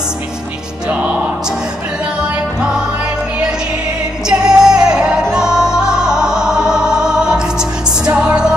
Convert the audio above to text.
Mich nicht dort, bleib bei mir in der Nacht. Starlight.